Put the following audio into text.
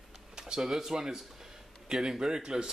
So this one is getting very close.